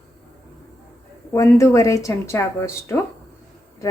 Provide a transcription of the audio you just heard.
1.5 ಚಮಚ ಆಗೋಷ್ಟು.